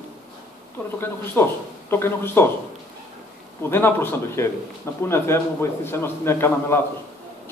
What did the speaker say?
Τώρα το κάνει ο Χριστός. Το έκανε ο Χριστός. Που δεν άπλωσαν το χέρι. Να πούνε Θεέ μου, βοηθήσε μας, ναι, κάναμε λάθος.